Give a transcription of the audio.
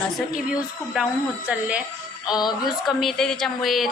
असं की व्ह्यूज खूप डाऊन होत चालले आहे, व्ह्यूज कमी येते, त्याच्यामुळे.